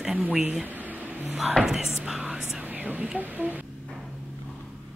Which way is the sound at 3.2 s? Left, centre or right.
Right.